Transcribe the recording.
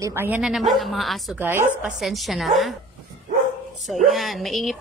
Ayan na naman ang mga aso, guys. Pasensya na. So, ayan. Maingay.